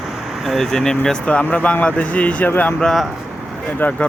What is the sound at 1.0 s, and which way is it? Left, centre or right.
A man's voice, left.